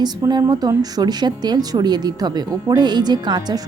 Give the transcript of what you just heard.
স্পুনের মতন সরিষার তেল ছড়িয়ে দিতে হবে। ওপরে এই যে কাঁচা।